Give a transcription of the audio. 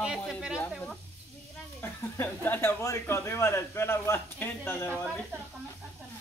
Espérate vos. Muy grande. Dale, amor, y cuando iba a la escuela, guatenta se volvió.